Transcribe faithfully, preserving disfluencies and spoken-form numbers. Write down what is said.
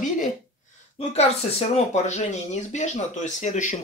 Били. Ну и кажется, все равно поражение неизбежно. То есть в следующем